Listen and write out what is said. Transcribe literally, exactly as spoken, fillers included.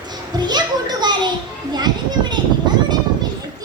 പ്രിയ കൂട്ടുകാരെ, ഞാനിന്നിവിടെ നിങ്ങളുടെ മുമ്പിൽ.